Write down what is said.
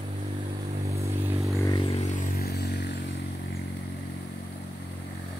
(no speech)